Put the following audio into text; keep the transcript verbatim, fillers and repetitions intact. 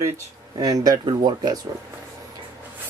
And that will work as well.